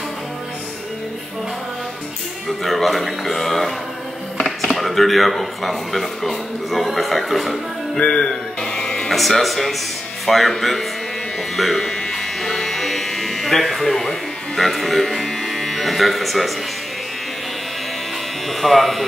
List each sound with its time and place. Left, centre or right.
2.6 s speech: centre
8.0 s music: left
8.7 s music: centre
9.1 s speech: centre
11.5 s electric shaver: centre
14.6 s speech: centre
18.5 s speech: centre